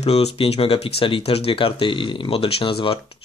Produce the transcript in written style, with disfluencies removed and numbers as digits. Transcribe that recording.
Plus 5 megapikseli, też dwie karty i model się nazywa